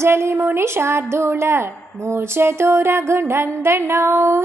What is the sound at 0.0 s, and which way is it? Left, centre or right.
A woman's voice, right.